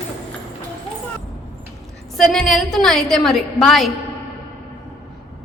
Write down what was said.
సరే, నేను వెళ్తున్నా అయితే మరి, బాయ్.